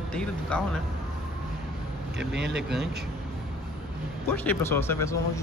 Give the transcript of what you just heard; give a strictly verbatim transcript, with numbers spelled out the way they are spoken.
Dianteira do carro, né? Que é bem elegante. Gostei, pessoal, essa versão.